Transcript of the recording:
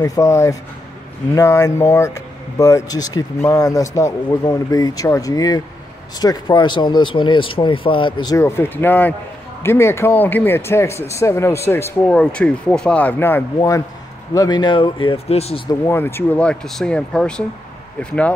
25.9 mark, but just keep in mind that's not what we're going to be charging you. Sticker price on this one is 25,059. Give me a call, give me a text at 706-402-4591. Let me know if this is the one that you would like to see in person. If not,